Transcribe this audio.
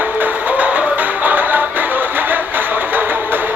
বাংলা বিরোধীদের বিসর্জন।